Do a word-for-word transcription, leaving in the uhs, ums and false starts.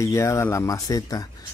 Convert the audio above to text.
Sellada la maceta.